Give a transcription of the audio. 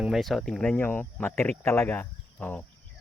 Mais, oh, tignan nyo, oh, matirik talaga. Oh.